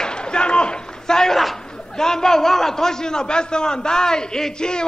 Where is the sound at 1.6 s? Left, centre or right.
Left.